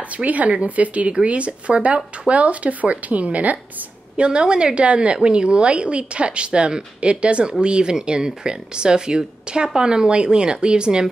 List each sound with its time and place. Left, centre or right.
0.2 s a woman's voice: right